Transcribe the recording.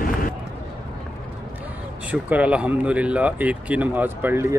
शुक्र अल्हम्दुलिल्लाह ईद की नमाज़ पढ़ ली।